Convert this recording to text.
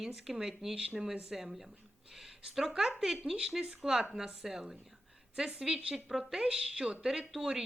Українськими етнічними землями. Строкатий етнічний склад населення. Це свідчить про те, що територію